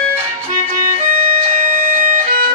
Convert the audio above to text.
(no speech)